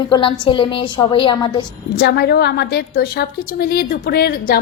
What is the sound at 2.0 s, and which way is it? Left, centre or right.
A woman's voice, left.